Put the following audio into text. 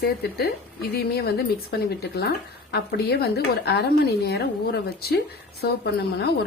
சேர்த்துட்டு இதையுமே வந்து மிக்ஸ் பண்ணி விட்டுக்கலாம். அப்படியே வந்து ஒரு அரை மணி நேரம் ஊற வச்சு சர்வ் பண்ணோம்னா ஒரு